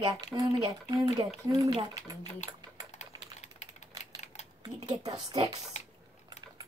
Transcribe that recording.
God, oh my god, oh my god, oh my god. Need to get those sticks.